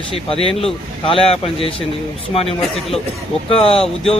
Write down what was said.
10 ఏళ్ళు కాలయాపన చేసింది. ఉస్మానియా యూనివర్సిటీలో ఒక్క ఉద్యోగం.